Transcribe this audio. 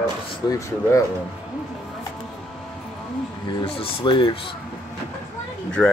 Got the sleeves for that one. Here's the sleeves.